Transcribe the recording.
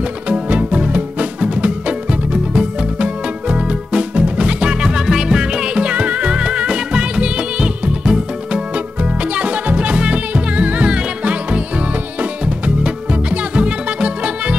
Adja Daba Mbay maa ngi lay jaale Baay Jili. Adja Soda Touré maa ngi lay jaale Baay Jili. Adja Soxna Mbacke Touré maa ngi.